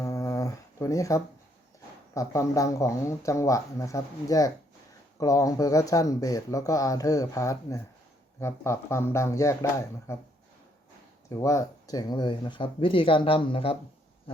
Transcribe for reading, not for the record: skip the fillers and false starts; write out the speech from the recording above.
ตัวนี้ครับ ปรับความดังของจังหวะนะครับ แยก กลอง percussion เบสแล้วก็ other part เนี่ยนะครับปรับความดังแยกได้นะครับ ถือว่าเจ๋งเลยนะครับ วิธีการทำนะครับ